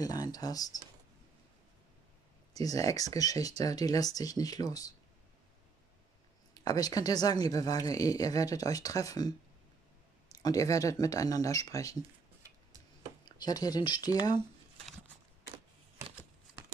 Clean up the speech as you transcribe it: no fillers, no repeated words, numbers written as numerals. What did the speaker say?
Hast. Diese Ex-Geschichte, die lässt sich nicht los. Aber ich kann dir sagen, liebe Waage, ihr werdet euch treffen und ihr werdet miteinander sprechen. Ich hatte hier den Stier.